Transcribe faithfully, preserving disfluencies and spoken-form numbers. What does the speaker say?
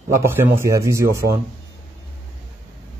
L'appartement فيها visiophone.